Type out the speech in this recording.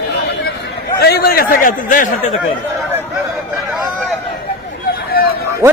এইবার গেছে গা, তুই যাই সাথে দেখো।